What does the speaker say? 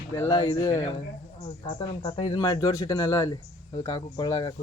ಎಲ್ಲ ಇದು ತಾತ, ನಮ್ಮ ತಾತ ಇದನ್ನ ಮಾಡಿ ಜೋಡಿಸಿಟ್ಟನೆಲ್ಲ ಅಲ್ಲಿ. ಅದಕ್ಕೆ ಹಾಕು, ಕೊಳ್ಳಾಗ ಹಾಕು.